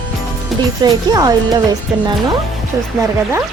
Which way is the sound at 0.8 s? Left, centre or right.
Centre.